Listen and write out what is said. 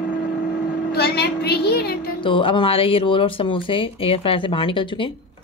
12 minute preheat। तो अब हमारे ये रोल और समोसे एयर फ्रायर से बाहर निकल चुके हैं।